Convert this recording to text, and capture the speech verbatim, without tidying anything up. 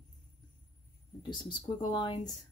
Do some squiggle lines.